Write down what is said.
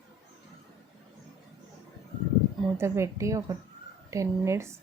మూత పెట్టి ఒక 10 మినిట్స్.